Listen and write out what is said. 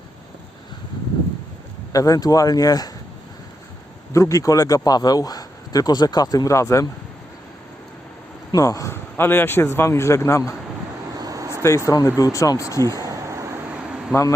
Ewentualnie drugi kolega Paweł, tylko że K tym razem. No, ale ja się z wami żegnam. Z tej strony był Chomski. Mam